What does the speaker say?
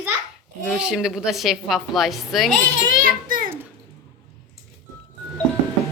Dur şimdi bu da şeffaflaşsın. Gittikçe. Yaptım.